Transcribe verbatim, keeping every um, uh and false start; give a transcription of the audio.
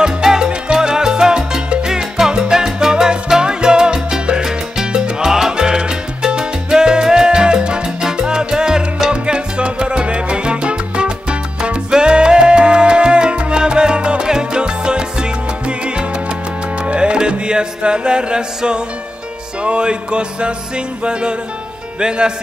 En mi corazón y contento estoy yo. Ven a ver, ven a ver lo que sobró de mí. Ven a ver lo que yo soy sin ti. Perdí hasta la razón, soy cosa sin valor. Ven así.